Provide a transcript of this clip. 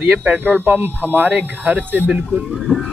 ये petrol pump हमारे घर से बिल्कुल।